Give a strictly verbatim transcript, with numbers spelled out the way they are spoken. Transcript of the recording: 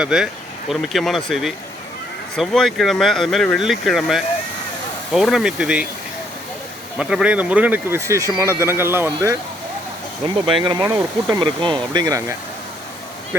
அது ஒரு முக்கியமான செய்தி. செவ்வாய்க்கிழமை, அதுமாதிரி வெள்ளிக்கிழமை, பௌர்ணமி திதி, மற்றபடி இந்த முருகனுக்கு விசேஷமான தினங்கள்லாம் வந்து ரொம்ப பயங்கரமான ஒரு கூட்டம் இருக்கும் அப்படிங்கிறாங்க.